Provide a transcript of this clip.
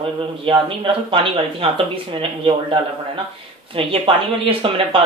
मुझे याद नहीं, मेरा ख्याल पानी वाली थी, हाँ तभी से मैंने मुझे ऑयल डालना पड़ा है ना उसमें। ये पानी वाली है, इसको मैंने।